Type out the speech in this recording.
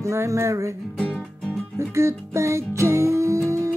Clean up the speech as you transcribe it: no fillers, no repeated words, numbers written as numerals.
Night, Mary. Goodbye, Jane.